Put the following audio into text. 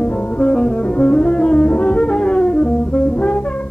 (no speech)